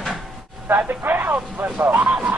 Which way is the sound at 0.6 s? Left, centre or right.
Right.